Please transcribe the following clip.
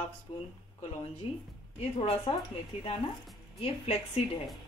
Half spoon कलौंजी, ये थोड़ा सा मेथी दाना, ये फ्लेक्सीड है।